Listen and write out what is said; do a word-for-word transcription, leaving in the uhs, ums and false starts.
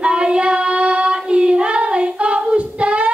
Ayaa i helay oo.